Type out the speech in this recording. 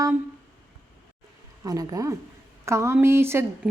అనగా కామేశ.